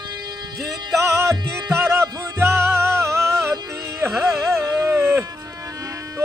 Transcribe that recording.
जिद्दा की तरफ जाती है।